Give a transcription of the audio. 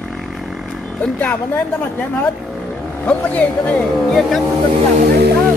Tình cảm anh em ta mà chém hết, không có gì có thể chia cắt tình cảm anh em ta.